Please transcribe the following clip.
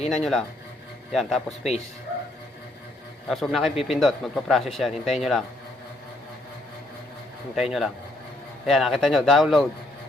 Tingnan nyo lang. Yan, tapos paste. Tapos huwag na kayo pipindot. Magpa-process yan. Hintayin nyo lang. Hintayin nyo lang. Ayan, nakita nyo. Download.